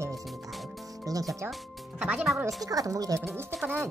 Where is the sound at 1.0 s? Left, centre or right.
Right.